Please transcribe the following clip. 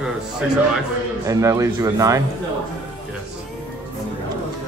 Go 6 at life. And that leaves you with 9? Yes.